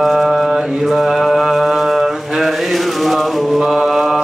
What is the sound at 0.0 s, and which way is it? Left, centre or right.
Mantra, centre.